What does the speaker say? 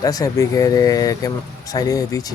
တပ်ဆင်ပေးခဲ့တဲ့ကင်ဆိုင်လေးရဲ့သီးချ